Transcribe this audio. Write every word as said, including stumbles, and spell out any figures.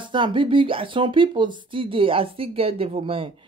Big big some people still dey, I still get them for my.